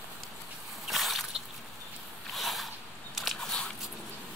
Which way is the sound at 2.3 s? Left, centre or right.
Centre.